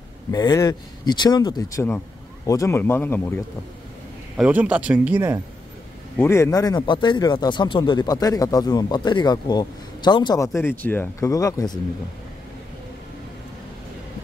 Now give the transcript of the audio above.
매일 2,000원 줬다, 2,000원. 요즘 얼마나인가 모르겠다. 아, 요즘 다 전기네. 우리 옛날에는 배터리를 갖다가 삼촌들이 배터리 갖다 주면 배터리 갖고 자동차 배터리 있지, 그거 갖고 했습니다.